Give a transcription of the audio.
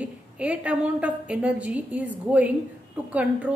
8 amount of energy is going to control.